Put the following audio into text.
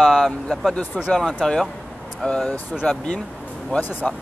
La pâte de soja à l'intérieur, soja bean, ouais c'est ça.